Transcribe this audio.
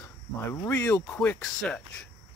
My real quick search.